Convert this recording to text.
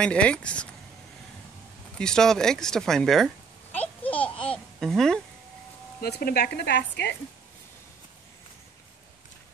Find eggs? You still have eggs to find, Bear? I get eggs. Mm-hmm. Let's put them back in the basket.